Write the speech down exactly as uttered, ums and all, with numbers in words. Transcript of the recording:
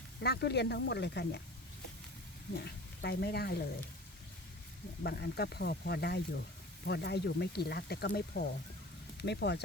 รากทุเรียนทั้งหมดเลยค่ะเนี่ย เนี่ยไปไม่ได้เลย เนี่ยบางอันก็พอพอได้อยู่ พอได้อยู่ไม่กี่รากแต่ก็ไม่พอ ไม่พอ